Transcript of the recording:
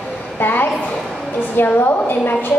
Bag is yellow. It matches.